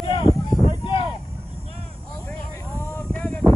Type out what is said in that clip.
Down, right down.